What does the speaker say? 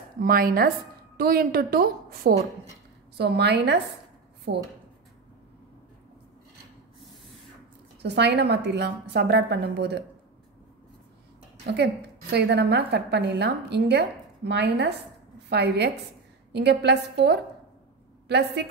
Minus 2 into 2 4. So minus 4. So சைனை மாற்றிடலாம் subtract பண்ணும்போது. ஓகே, so இதை நம்ம கட் பண்ணிடலாம். இங்கே மைனஸ் 5x, இங்கே ப்ளஸ் 4 ப்ளஸ் 6.